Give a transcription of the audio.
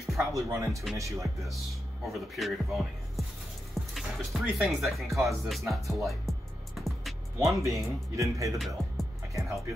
You've probably run into an issue like this over the period of owning it. There's three things that can cause this not to light. One being you didn't pay the bill. I can't help you.